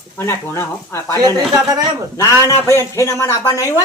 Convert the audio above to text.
અને આ ઢોણા હો, આ પાડાને. છેતરી જતા હતા એમ? ના ના ભાઈ, ઠેનામાં આબા નહીં હોય.